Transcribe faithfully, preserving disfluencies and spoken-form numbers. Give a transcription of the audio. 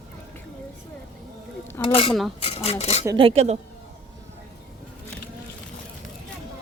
আর লাগবো না, অনেক আছে, ঢেকে দাও।